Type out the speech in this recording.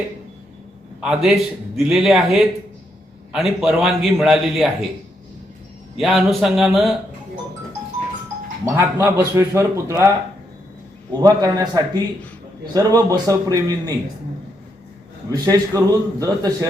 आदेश दिलेले आहेत आणि परवानगी मिळालेली आहे. या अनुषंगानं महात्मा बसवेश्वर पुतळा उभा करण्यासाठी सर्व बसवप्रेमींनी, विशेष करून जत शहर.